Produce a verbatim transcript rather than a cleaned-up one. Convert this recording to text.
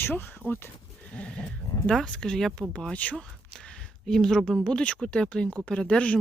От. Да, скажи, я побачу. Їм зробимо будочку тепленьку, передержимо.